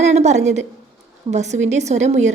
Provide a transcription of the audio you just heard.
ഞാനാണ് പറഞ്ഞത്. വസുവിന്റെ സ്വരം ഉയർന്നു.